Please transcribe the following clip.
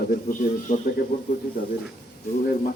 তাদের প্রতি আমি শ্রদ্ধা জ্ঞাপন করছি, তাদের রুহের।